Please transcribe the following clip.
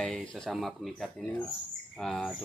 Sesama pemikat ini.